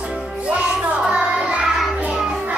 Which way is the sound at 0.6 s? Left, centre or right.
Right.